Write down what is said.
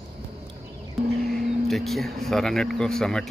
देखिए सारा नेट को समेट।